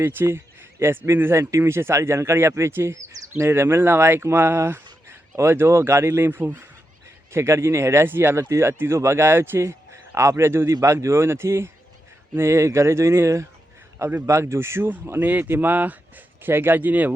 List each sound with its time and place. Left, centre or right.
0.0 s speech: right